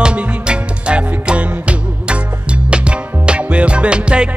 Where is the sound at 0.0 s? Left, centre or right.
Centre.